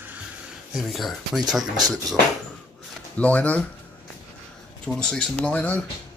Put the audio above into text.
Here we go. Me taking my slippers off. Lino. Do you want to see some lino?